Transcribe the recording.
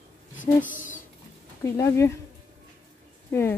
Cess गैला बियो। ए।